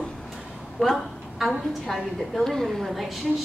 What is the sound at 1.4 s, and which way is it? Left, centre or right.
A woman's voice, centre.